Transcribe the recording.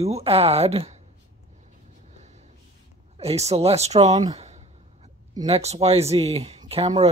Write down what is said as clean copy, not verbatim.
You add a Celestron NexYZ camera